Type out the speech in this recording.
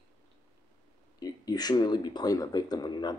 You shouldn't really be playing the victim when you're not